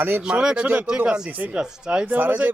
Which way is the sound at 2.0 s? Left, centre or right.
Right.